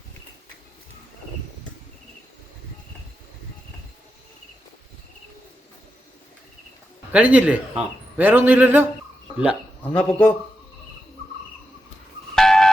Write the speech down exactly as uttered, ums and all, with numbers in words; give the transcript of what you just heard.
കഴിഞ്ഞില്ലേ? ആ. വേറെ ഒന്നുമില്ലല്ലോ? ഇല്ല. എന്നാ പൊക്കോ.